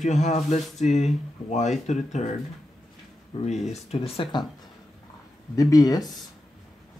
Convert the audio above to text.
You have, let's say, y to the third raised to the second. The base.